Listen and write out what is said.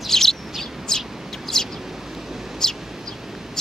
(no speech)